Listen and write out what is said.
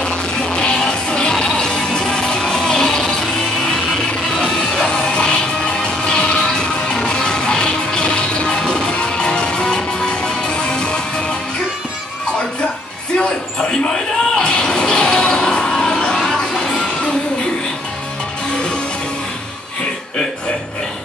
こいつは強い。当たり前だ。